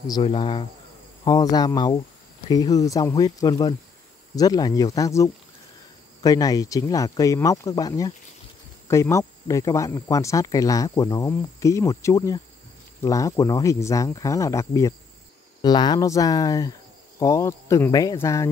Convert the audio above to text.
Rồi là ho ra máu, khí hư rong huyết, vân vân. Rất là nhiều tác dụng. Cây này chính là cây móc các bạn nhé. Cây móc, đây các bạn quan sát cái lá của nó kỹ một chút nhé. Lá của nó hình dáng khá là đặc biệt. Lá nó ra có từng bẽ ra.